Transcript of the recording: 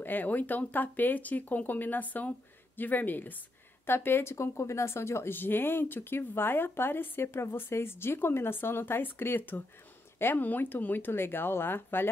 Ou então tapete com combinação de vermelhos. Tapete com combinação de... Gente, o que vai aparecer pra vocês de combinação não tá escrito. É muito, muito legal lá. Vale